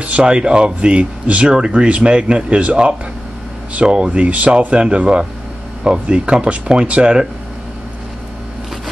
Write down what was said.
Side of the 0 degrees magnet is up, so the south end of the compass points at it.